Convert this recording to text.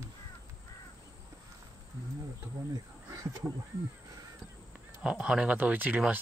まだ飛ばねえか。飛ばねえ。あ、羽が飛び散りました。